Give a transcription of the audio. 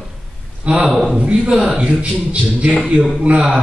아, 우리가 일으킨 전쟁이었구나.